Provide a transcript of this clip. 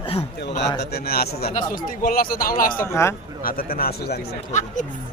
ते बघा, आता त्यानं असं झालं. स्वस्तिक बोलला असता धावला असता. हा. आता त्यांना असं झालं.